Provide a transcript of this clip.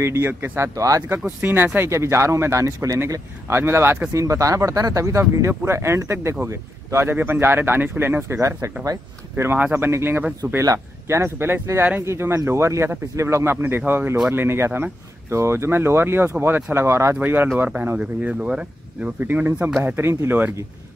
Video के साथ। तो आज का कुछ सीन ऐसा है कि अभी जा रहा हूँ मैं दानिश को लेने के लिए। आज मतलब आज का सीन बताना पड़ता है ना, तभी तो आप वीडियो पूरा एंड तक देखोगे। तो आज अभी अपन जा रहे हैं दानिश को लेने उसके घर सेक्टर 5, फिर वहाँ से अपन निकलेंगे अपन सुपेला। क्या ना सुपेला इसलिए जा रहे हैं कि जो मैं लोअर लिया था पिछले ब्लॉग में आपने देखा होगा कि लोअर लेने गया था मैं, तो जो मैं लोअर लिया उसको बहुत अच्छा लगा और आज वही वाला लोअर पहना हूँ। देखो ये लोअर है, जो फिटिंग विटिंग सब बेहतरीन थी लोअर की।